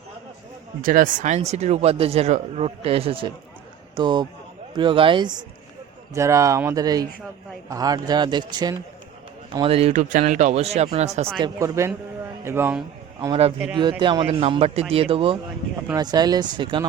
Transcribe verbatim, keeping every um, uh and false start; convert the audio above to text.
যেটা সায়েন্স সিটির উপর দিয়ে যে রোডটা এসেছে। তো প্রিয় গাইজ, যারা আমাদের এই হাট যারা দেখছেন, আমাদের ইউটিউব চ্যানেলটা অবশ্যই আপনারা সাবস্ক্রাইব করবেন এবং আমরা ভিডিওতে আমাদের নাম্বারটি দিয়ে দেবো, আপনারা চাইলে সেখানে।